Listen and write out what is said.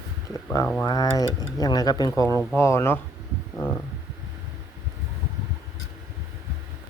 เก็บเอาไว้ยังไงก็เป็นของหลวงพ่อเนาะ